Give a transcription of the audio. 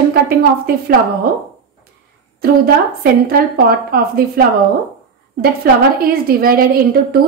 Cutting of the flower through the central part of the flower, that flower is divided into two.